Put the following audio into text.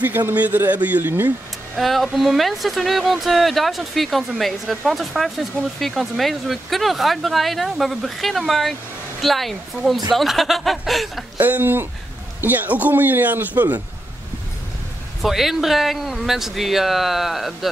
Vierkante meter hebben jullie nu? Op het moment zitten we nu rond de 1000 vierkante meter. Het pand is 2500 vierkante meter, dus we kunnen nog uitbreiden, maar we beginnen maar klein voor ons dan. Ja, hoe komen jullie aan de spullen? Voor inbreng, mensen die